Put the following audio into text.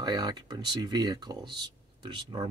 High occupancy vehicles. There's normally